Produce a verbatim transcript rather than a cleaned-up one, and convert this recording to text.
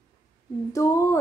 Dois.